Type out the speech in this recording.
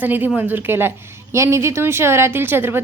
निधी मंजूर केला आहे. या निधीतून शहरातील छत्रपती.